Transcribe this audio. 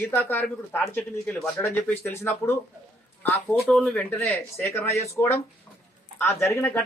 గీతా కార్మికుడు తాడి చెట్టు మీదకి వెళ్ళి పడ్డడని చెప్పేసి తెలిసినప్పుడు ఆ ఫోటోలను వెంటనే సేకరణ చేసుకోవడం, ఆ జరిగిన ఘటన.